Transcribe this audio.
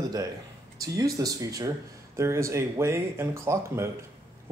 The day. To use this feature, there is a weigh and clock mode.